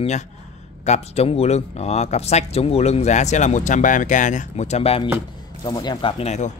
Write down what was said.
Nhá. Cặp chống gù lưng đó, cặp sách chống gù lưng giá sẽ là 130k nhá, 130.000 cho một em cặp như này thôi.